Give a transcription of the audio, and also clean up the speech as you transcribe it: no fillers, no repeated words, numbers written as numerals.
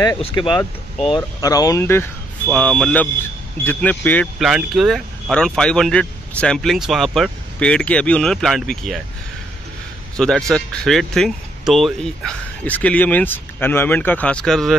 है। उसके बाद और अराउंड मतलब जितने पेड़ प्लांट किए हुए अराउंड 500 सैम्पलिंग्स वहाँ पर पेड़ के अभी उन्होंने प्लांट भी किया है। So that's a great thing. तो इसके लिए मीन्स एनवायरनमेंट का खासकर।